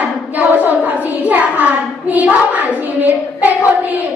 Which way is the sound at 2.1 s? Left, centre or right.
Right.